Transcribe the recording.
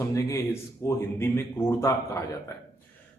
समझेंगे इसको हिंदी में क्रूरता कहा जाता है।